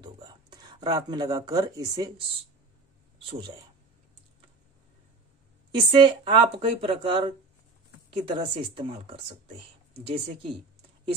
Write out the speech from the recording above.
होगा। रात में लगाकर इसे सो जाए। इसे आप कई प्रकार की तरह से इस्तेमाल कर सकते हैं, जैसे कि।